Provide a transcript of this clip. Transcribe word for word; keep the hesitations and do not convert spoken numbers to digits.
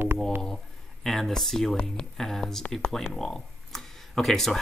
wall and the ceiling as a plain wall. Okay, so